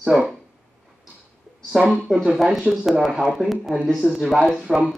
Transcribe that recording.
So, some interventions that are helping, and this is derived from